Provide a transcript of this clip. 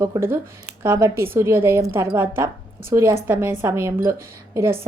కాబట్టి సూర్యోదయం తర్వాత సూర్యాస్తమయ సమయంలో మీరు.